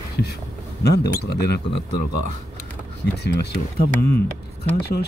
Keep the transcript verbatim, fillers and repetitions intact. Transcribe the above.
なんで音が出なくなったのか見てみましょう。多分干渉。